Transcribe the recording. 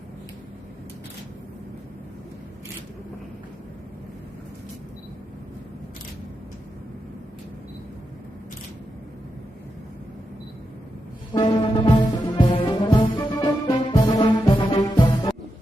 (no speech)